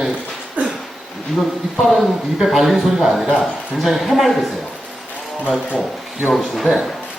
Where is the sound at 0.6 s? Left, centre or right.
Right.